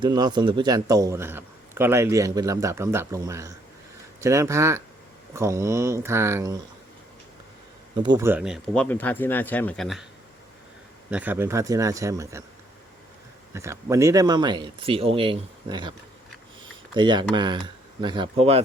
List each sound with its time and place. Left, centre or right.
0.0 s a man's voice: centre
7.9 s speech: centre
11.1 s a man's voice: centre
13.5 s a man's voice: centre